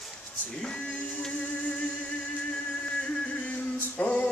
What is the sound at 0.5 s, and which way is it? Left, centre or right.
Music, centre.